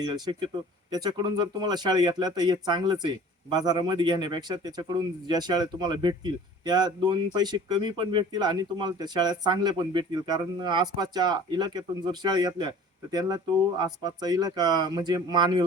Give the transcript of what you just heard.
शक्यतो त्याच्याकडून जर तुम्हाला शाळा घेतल्या तर हे चांगलंच आहे. बाजारामध्ये घेण्यापेक्षा त्याच्याकडून ज्या शाळा तुम्हाला भेटतील त्या दोन पैसे कमी पण भेटतील आणि तुम्हाला त्या शाळा चांगल्या पण भेटतील. कारण आसपासच्या इलाक्यातून जर शाळा घेतल्या तर त्यांना तो आसपासचा इलाका म्हणजे मानवी.